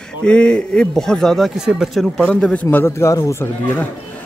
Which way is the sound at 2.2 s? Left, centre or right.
Centre.